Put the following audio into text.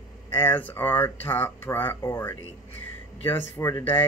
as our top priority. Just for today,